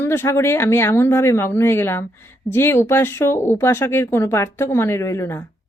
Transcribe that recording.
সাগরে আমি এমনভাবে মগ্ন হয়ে গেলাম যে উপাস্য উপাসকের কোনো পার্থক্য মনে রইল না।